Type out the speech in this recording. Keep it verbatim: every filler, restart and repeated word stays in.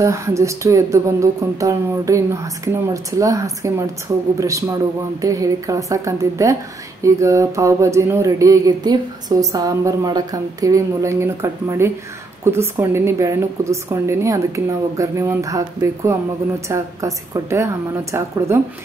Just ಎದ್ದು ಬಂದು ಕುಂತಾಳ ನೋಡ್ರಿ. ಇನ್ನು ಹಾಸಿಗೆನೂ ಮಡ್ಚಿಲ್ಲ, ಹಾಸಿಗೆ ಮಡ್ಚ್ ಹೋಗು ಬ್ರಷ್ ಮಾಡೋಗು ಅಂತೇಳಿ ಹೇಳಿ ಕಳ್ಸಾಕಂತಿದ್ದೆ. ಈಗ ಪಾವ್ ಭಾಜಿನೂ ರೆಡಿ ಆಗೈತಿ. ಸೊ ಸಾಂಬಾರು ಮಾಡಕ್ಕಂತೇಳಿ ಮೂಲಂಗಿನೂ ಕಟ್ ಮಾಡಿ ಕುದಿಸ್ಕೊಂಡಿನಿ, ಬೇಳೆನೂ ಕುದಿಸ್ಕೊಂಡಿನಿ. ಅದಕ್ಕಿನ್ನ ಒಗ್ಗರಣೆ ಒಂದು ಹಾಕಬೇಕು. ಅಮ್ಮಗೂ ಚಾ ಕಾಸಿ ಕೊಟ್ಟೆ, ಅಮ್ಮನೂ ಚಾ ಕುಡ್ದು.